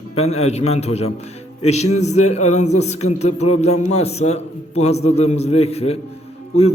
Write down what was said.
Ben Ercüment Hocam. Eşinizle aranızda sıkıntı, problem varsa bu hazırladığımız vefki